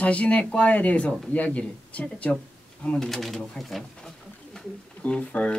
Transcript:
자신의 과에 대해서 이야기를 직접 한번 읽어보도록 할까요? Who first?